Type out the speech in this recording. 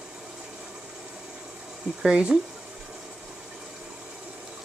You crazy?